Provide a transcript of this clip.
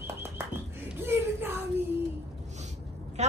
Little Nami.